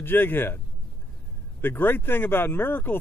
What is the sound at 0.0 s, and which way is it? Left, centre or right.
Speech, left.